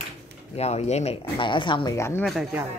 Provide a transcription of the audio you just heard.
Rồi vậy mày ở xong mày rảnh quá tao cho.